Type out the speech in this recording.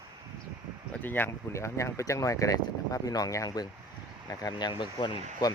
ว่าจะย่างไปผู้เดียวย่างไปจักหน่อยก็ได้ซั่นนะพาพี่น้องย่างเบิ่ง นะครับย่างเบิ่งความ